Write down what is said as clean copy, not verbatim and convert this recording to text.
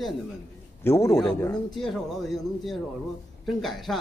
留不住这地儿。能接受，老百姓能接受，说真改善。